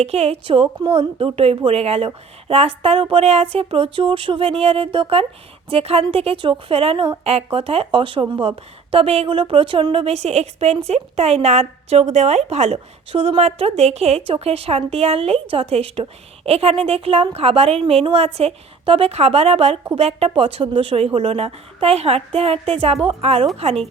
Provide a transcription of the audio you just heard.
দেখে চোখ মন দুটোই ভরে গেল। রাস্তার উপরে আছে প্রচুর সুভেনিয়ারের দোকান, যেখান থেকে চোখ ফেরানো এক কথায় অসম্ভব। তবে এগুলো প্রচণ্ড বেশি এক্সপেন্সিভ, তাই না চোখ দেওয়াই ভালো। শুধুমাত্র দেখে চোখের শান্তি আনলেই যথেষ্ট। এখানে দেখলাম খাবারের মেনু আছে, তবে খাবার আবার খুব একটা পছন্দসই হলো না, তাই হাঁটতে হাঁটতে যাব আরও খানিক।